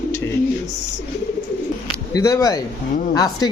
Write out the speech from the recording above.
ঠিক আছে। হৃদয় ভাই, আজকে।